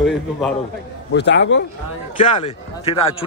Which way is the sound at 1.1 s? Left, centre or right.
Left.